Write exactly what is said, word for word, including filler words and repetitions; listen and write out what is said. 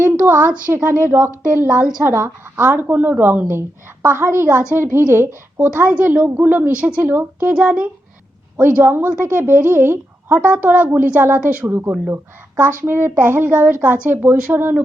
কিন্তু আজ সেখানে রক্তের লাল ছাড়া আর কোনো রং নেই। পাহাড়ি গাছের ভিড়ে কোথায় যে লোকগুলো মিশেছিল কে জানে। ওই জঙ্গল থেকে বেরিয়েই হঠাৎ ওরা গুলি চালাতে শুরু করলো। কাশ্মীরের পেহেলগাঁওয়ের কাছে বৈশরণ।